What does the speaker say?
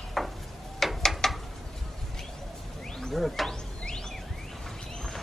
Good.